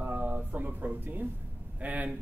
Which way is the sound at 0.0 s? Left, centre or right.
Right.